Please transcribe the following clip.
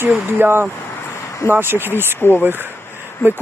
Для наших військових. Ми